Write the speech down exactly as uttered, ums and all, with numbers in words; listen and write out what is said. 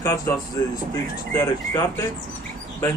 Każda z, z tych czterech ćwiartek.